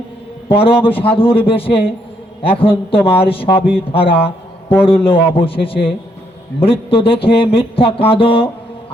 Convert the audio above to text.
পরম সাধুর বেশে, এখন তোমার সবই ধরা পড়ল অবশেষে। মৃত্যু দেখে মিথ্যা কাঁদো।